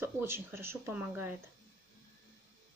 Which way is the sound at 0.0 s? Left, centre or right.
Centre.